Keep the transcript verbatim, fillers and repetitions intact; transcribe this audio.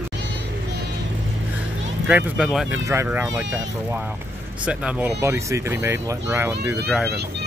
Grandpa's been letting him drive around like that for a while, sitting on the little buddy seat that he made and letting Rylan do the driving.